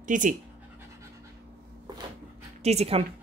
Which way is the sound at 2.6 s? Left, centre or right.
Right.